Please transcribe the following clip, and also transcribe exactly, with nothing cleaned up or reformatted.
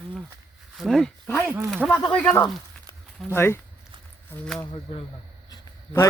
ভাই। ভাই, মাথা কই গেল? ভাই। আল্লাহু আকবার, আল্লাহ। ভাই।